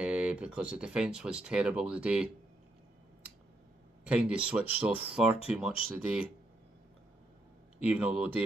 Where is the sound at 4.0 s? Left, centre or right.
Centre.